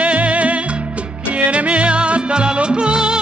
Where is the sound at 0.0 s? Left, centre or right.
Right.